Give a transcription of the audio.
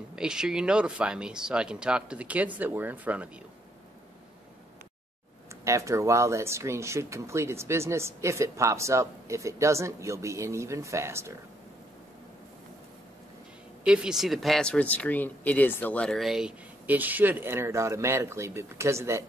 Make sure you notify me so I can talk to the kids that were in front of you. After a while, that screen should complete its business if it pops up. If it doesn't, you'll be in even faster. If you see the password screen, it is the letter A. It should enter it automatically, but because of that